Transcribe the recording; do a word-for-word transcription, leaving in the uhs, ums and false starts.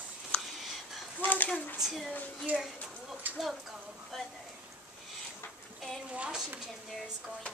Welcome to your local weather. In Washington, there is going